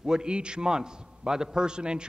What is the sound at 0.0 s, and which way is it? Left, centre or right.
A man's voice, centre.